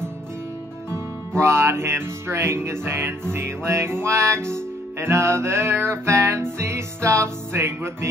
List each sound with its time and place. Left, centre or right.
1.4 s music: right